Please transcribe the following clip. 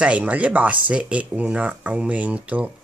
6 maglie basse e un aumento.